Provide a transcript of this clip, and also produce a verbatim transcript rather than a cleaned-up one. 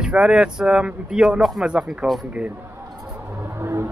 Ich werde jetzt ähm, Bier und noch mehr Sachen kaufen gehen.